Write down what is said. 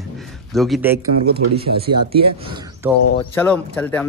जो कि देख के मेरे को थोड़ी सी हंसी आती है। तो चलो चलते हैं हम।